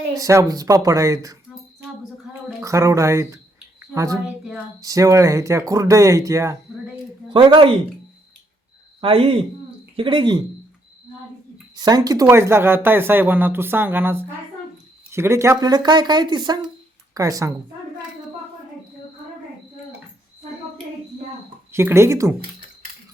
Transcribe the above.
शाबूचे पापड आहेत. खरवडा आहेत, अजून शेवाळ्या आहेत त्या, कुरडई आहेत त्या. होय का आई? आई इकडे की सांग की तू वाईज लागा ताई साहेबांना तू सांगा ना. इकडे की आपल्याला काय काय ते सांग, काय सांगू? इकडे की तू.